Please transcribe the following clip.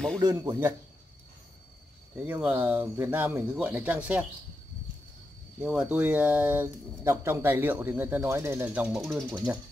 Mẫu đơn của Nhật. Thế nhưng mà Việt Nam mình cứ gọi là trang sen. Nhưng mà tôi đọc trong tài liệu thì người ta nói đây là dòng mẫu đơn của Nhật.